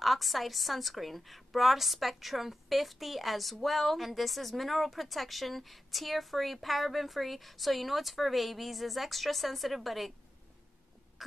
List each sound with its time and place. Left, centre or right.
0.0 s a woman's voice: centre
11.2 s cough: centre